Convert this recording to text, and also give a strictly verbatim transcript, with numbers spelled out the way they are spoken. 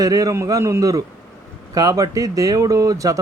శరీరముగా నుందురు. కాబట్టి దేవుడు జత.